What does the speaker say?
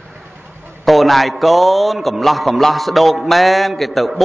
កូនអាយកូនកំឡោះកំឡោះស្ដោកមែនគេទៅ។